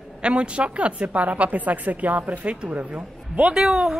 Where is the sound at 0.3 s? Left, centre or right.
Right.